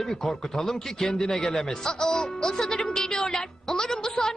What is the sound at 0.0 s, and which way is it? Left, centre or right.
A woman's voice, centre.